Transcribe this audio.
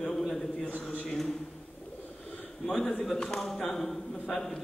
ביום הולדתי ה-30. מועד עזיבתך אותנו נפל.